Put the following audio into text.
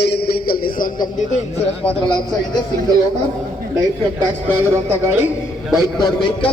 Vehicle Nissan ಕಂಪ್ನಿದು. Insurance ಮಾತ್ರ lapse ಆಗಿದೆ. Single owner, life time tax ಆಗಿರುವಂತ ಗಾಡಿ, white board vehicle.